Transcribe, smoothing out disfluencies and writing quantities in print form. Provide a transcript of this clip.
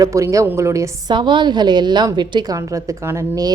போகிறீங்க. உங்களுடைய சவால்களை எல்லாம் வெற்றி காண்றதுக்கான.